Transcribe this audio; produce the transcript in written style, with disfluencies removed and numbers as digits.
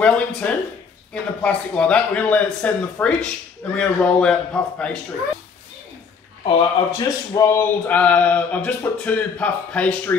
Wellington in the plastic like that. We're going to let it set in the fridge, and we're going to roll out the puff pastry. All right, I've just put two puff pastry.